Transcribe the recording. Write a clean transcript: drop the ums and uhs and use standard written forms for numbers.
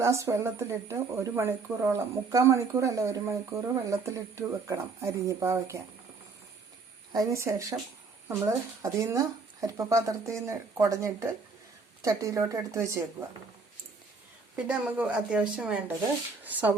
Glass വെള്ളത്തിലിട്ട് 1 മണിക്കൂറോളം, മുക്കാൽ മണിക്കൂറല്ല, 1 മണിക്കൂർ വെള്ളത്തിലിട്ട് വെക്കണം അരിഞ്ഞ് പാവയ്ക്ക. അതിന് ശേഷം നമ്മൾ അതിൽ നിന്ന് അരിപ്പപാത്രത്തിൽ നിന്ന് കുടഞ്ഞിട്ട് ചട്ടിയിലോട്ട് എടുത്ത് വെച്ചേക്കുക. പിന്നെ നമുക്ക് അത്യാവശ്യം വേണ്ടത്.